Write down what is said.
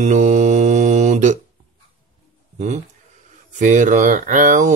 Fir'aun.